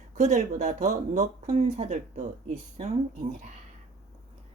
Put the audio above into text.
그들보다 더 높은 자들도 있음이니라.